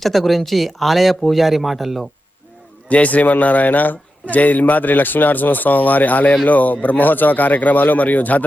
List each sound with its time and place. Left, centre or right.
0.0 s speech: centre
2.9 s speech: left